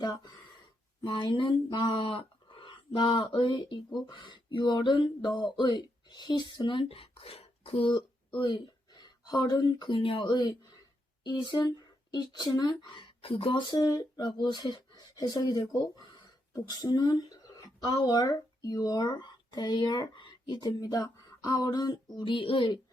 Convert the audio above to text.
Mine은 나의이고 your은 너의, his는 그의, her은 그녀의, it는 그것을라고 해석이 되고 복수는 our, your, their이 됩니다. Our은 우리의,